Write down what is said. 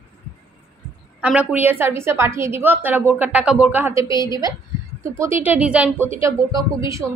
আমরা কুরিয়ার সার্ভিসে পাঠিয়ে দিব, আপনারা বোরকার টাকা বোরকা হাতে পেয়ে দিবেন। তো প্রতিটা ডিজাইন, প্রতিটা বোরকা খুবই সুন্দর।